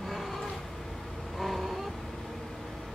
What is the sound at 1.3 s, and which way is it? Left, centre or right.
Vehicle, centre.